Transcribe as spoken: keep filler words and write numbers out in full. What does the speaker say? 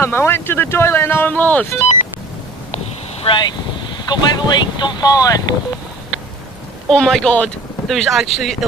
I went to the toilet and now I'm lost. Right. Go by the lake, don't fall in. Oh my god, there's actually a